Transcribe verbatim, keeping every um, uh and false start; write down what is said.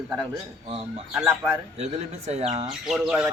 கடவுள். ஆமா. நல்லா பாரு. எதுலையுமே செய்யா. ஒரு.